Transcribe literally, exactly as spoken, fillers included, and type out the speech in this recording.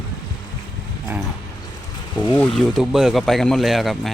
อ่า โอ้ยูทูบเบอร์ก็ไปกันหมดแล้วครับแหม